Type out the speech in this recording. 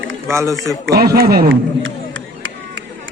ভালো সেভ। অসাধারণ।